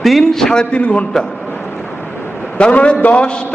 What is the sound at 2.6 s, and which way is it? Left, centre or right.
Speech, left.